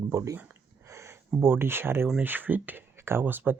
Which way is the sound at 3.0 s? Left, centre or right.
Right.